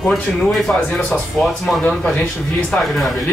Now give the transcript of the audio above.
Continuem fazendo essas fotos, mandando pra gente via Instagram, beleza?